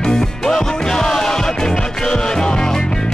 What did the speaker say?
Okudala kade satshela.